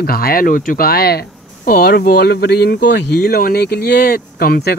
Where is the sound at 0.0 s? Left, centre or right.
Left.